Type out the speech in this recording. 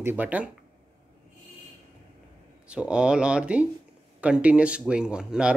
The button. So all are the continuous going on.